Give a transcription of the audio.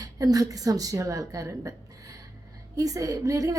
എന്നൊക്കെ സംശയമുള്ള ആൾക്കാരുണ്ട്. ഈ ബ്ലീഡിങ്.